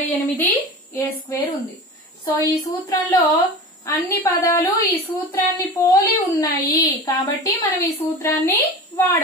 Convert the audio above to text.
8 a square ఉంది. So ఈ సూత్రంలో అన్ని పదాలు ఈ సూత్రాన్ని పోలి ఉన్నాయి కాబట్టి మనం ఈ సూత్రాన్ని వాడాలి.